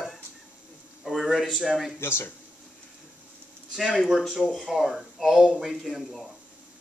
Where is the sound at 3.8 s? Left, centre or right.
Centre.